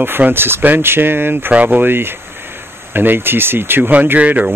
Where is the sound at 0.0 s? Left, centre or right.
Right.